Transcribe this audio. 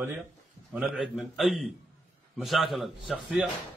ونبعد من أي مشاكل الشخصية.